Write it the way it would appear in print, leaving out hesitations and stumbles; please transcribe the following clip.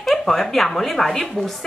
E poi abbiamo le varie buste.